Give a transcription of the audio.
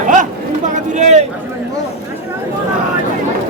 কোন বাগা তুই রে?